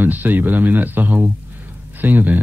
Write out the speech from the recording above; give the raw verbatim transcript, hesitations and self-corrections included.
See, but I mean, that's the whole thing of it.